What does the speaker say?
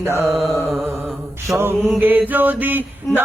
না। সঙ্গে যদি।